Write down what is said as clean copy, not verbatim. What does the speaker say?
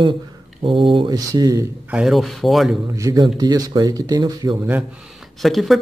Com esse aerofólio gigantesco aí que tem no filme, né? Isso aqui foi